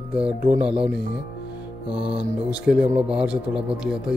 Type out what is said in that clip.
Drone allow नहीं है, and उसके लिए हम लोग बाहर से थोड़ा बहुत लिया था।